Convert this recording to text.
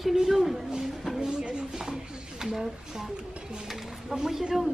Je nu doen? Wat moet je doen?